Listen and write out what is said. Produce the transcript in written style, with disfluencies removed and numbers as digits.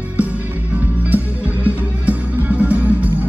(no speech)